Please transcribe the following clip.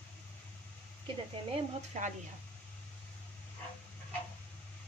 كده تمام، هطفي عليها.